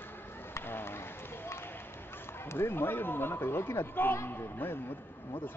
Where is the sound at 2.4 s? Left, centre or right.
Left.